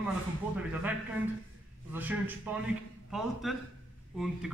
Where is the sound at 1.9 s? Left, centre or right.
Centre.